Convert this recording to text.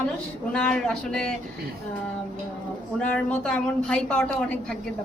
মানুষ, ওনার আসলে ওনার মতো এমন ভাই পাওয়াটা অনেক ভাগ্যের ব্যাপার।